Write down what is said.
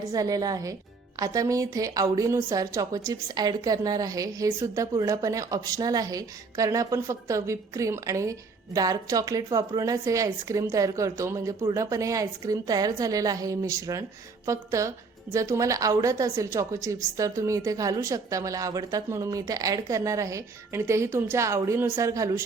झालेला आहे. आता मी इथे आवडीनुसार choco chips add करणार आहे. हे सुद्धा पूर्णपणे ऑप्शनल आहे, कारण आपण फक्त व्हिप क्रीम आणि डार्क चॉकलेट वापरूनच हे आईस्क्रीम तयार करतो. म्हणजे पूर्णपणे हे आईस्क्रीम तयार झालेलं आहे हे मिश्रण. फक्त जर तुम्हाला आवडत असेल चॉको चिप्स तर तुम्ही इथे घालू शकता. मला आवडतात म्हणून मी इथे ॲड करणार आहे आणि तेही तुमच्या आवडीनुसार घालू शकता.